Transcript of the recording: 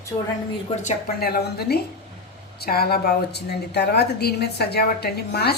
చూడండి, మీరు కూడా చెప్పండి ఎలా ఉందని. చాలా బాగా వచ్చిందండి. తర్వాత దీని మీద సజావట్ అండి. మా